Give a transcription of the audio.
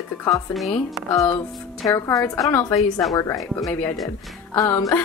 Cacophony of tarot cards. I don't know if I used that word right, but maybe I did.